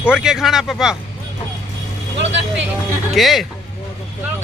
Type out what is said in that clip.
और क्या खाना पापा? गोलगप्पे। के?